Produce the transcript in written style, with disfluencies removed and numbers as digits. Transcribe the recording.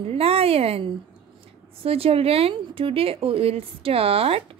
Lion. So children, today we will start.